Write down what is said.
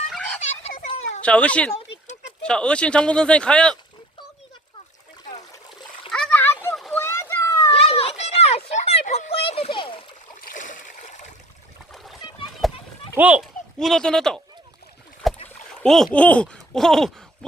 자, 어르신. 자, 어르신 장봉 선생님 가요. 아, 나도 보여줘. 야, 얘들아, 신발 벗고 해도 돼. 오! 오, 나왔다, 나왔다. 오, 오, 오.